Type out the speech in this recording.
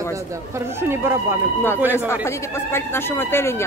Да. Хорошо, что не барабаны. Да, то есть, а хотите поспать в нашем отеле? Нет.